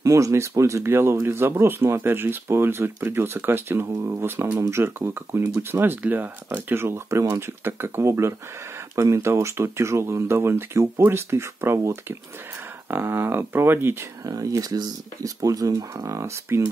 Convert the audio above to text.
Можно использовать для ловли в заброс, но опять же использовать придется кастинговую, в основном джерковую какую-нибудь снасть для тяжелых приманочек, так как воблер, помимо того, что тяжелый, он довольно-таки упористый в проводке. Проводить, если используем спиннинг.